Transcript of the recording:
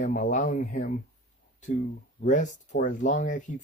Am allowing him to rest for as long as he